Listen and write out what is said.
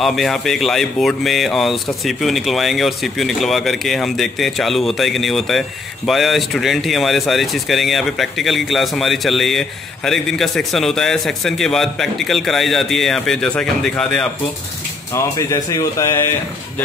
अब यहाँ पे एक लाइव बोर्ड में उसका CPU निकलवाएंगे और CPU निकलवा करके हम देखते हैं चालू होता है कि नहीं होता है। बाया स्टूडेंट ही हमारे सारी चीज़ करेंगे। यहाँ पे प्रैक्टिकल की क्लास हमारी चल रही है। हर एक दिन का सेक्शन होता है, सेक्शन के बाद प्रैक्टिकल कराई जाती है यहाँ पे, जैसा कि हम दिखा दें आपको। वहाँ पे जैसे ही होता है।